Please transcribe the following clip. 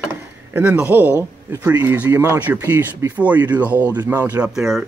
And then the hole is pretty easy. You mount your piece before you do the hole, just mount it up there.